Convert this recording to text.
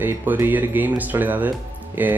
ഇപ്പോൾ ഈ ഒരു ഗെയിം ഇൻസ്റ്റാൾ ചെയ്യുന്നത്.